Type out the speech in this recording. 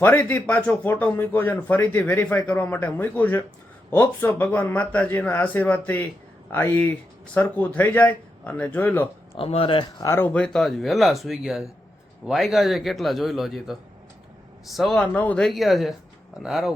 ફરીથી પાછો ફોટો મૂક્યો છે અને ફરીથી વેરીફાઈ કરવા માટે મૂક્યું છે. હોપ સો ભગવાન માતાજીના આશીર્વાદથી આ ઈ સરખું થઈ જાય. અને જોઈ લો, અમારે આરવભાઈ તો આજ વહેલા સૂઈ ગયા છે. વાગ્યા છે કેટલા જોઈ લો, હજી તો 9:15 થઈ ગયા છે અને આરવ.